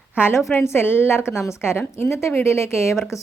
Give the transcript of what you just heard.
Hello friends, എല്ലാവർക്കും നമസ്കാരം. ഇന്നത്തെ വീഡിയോയിലേക്ക് ഏവർക്കും